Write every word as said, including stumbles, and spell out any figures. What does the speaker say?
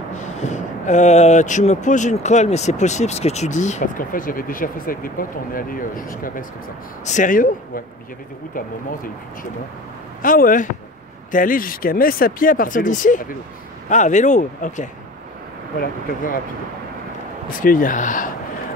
Euh, tu me poses une colle, mais c'est possible ce que tu dis. Parce qu'en fait, j'avais déjà fait ça avec des potes, on est allé euh, jusqu'à Metz comme ça. Sérieux? Ouais, mais il y avait des routes à un moment, il n'y avait plus de chemin. Ah ouais. T'es allé jusqu'à Metz à pied à partir d'ici? Vélo, À vélo. Ah, à vélo, ok. Voilà, donc la voie rapide. Parce qu'il y a.